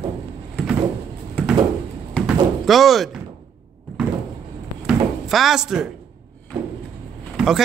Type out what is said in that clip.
Good. Faster. Okay.